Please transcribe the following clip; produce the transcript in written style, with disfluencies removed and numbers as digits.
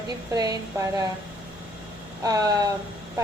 Friend para.